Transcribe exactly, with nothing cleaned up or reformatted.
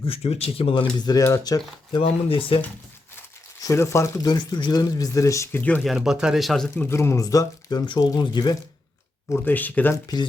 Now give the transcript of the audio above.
Güçlü bir çekim alanı bizlere yaratacak. Devamında ise şöyle farklı dönüştürücülerimiz bizlere eşlik ediyor. Yani batarya şarj etme durumunuzda görmüş olduğunuz gibi burada eşlik eden priz.